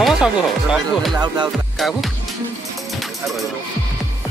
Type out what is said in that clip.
ହବ, ସବୁ ହବ, ସବୁ। କାହାକୁ?